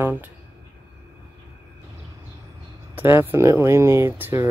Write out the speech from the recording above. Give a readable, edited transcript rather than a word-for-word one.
Definitely need to